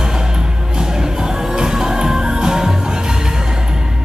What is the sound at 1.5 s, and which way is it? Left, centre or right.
Music, right.